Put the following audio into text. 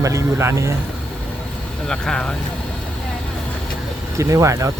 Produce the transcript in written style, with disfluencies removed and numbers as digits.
มารีวิวร้านนี้ ราคา กินไม่ไหวแล้ว